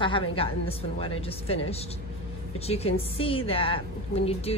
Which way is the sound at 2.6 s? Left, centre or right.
Centre.